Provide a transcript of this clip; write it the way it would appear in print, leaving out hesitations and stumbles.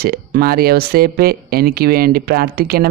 മാർ യൗസേപ്പെ, എനിക്ക് വേണ്ടി പ്രാർത്ഥിക്കണം.